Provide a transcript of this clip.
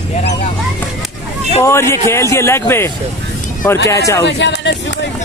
और ये खेल दिए लेग पे और कैच आउट।